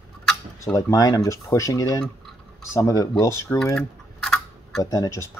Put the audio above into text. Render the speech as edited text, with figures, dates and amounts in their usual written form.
So like mine, I'm just pushing it in. Some of it will screw in, but then it just